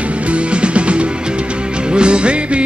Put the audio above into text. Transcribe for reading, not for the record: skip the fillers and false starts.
Well, maybe.